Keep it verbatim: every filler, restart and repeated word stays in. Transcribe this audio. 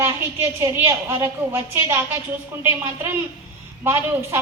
రాహిత్య చర్య వరకు వచ్చేదాకా చూసుకుంటే మాత్రం వారు.